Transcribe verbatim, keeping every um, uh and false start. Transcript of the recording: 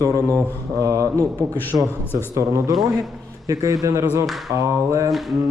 Сторону, а, ну, поки що це в сторону дороги, яка йде на резорт, але.